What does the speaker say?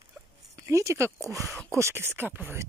Видите, как кошки вскапывают?